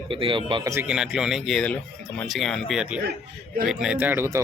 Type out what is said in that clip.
కొద్దిగా బక్క చిక్కినట్లు ఉన్నాయి గేదెలు, అంత మంచిగా అనిపించట్లేదు. వీటిని అయితే అడుగుతా.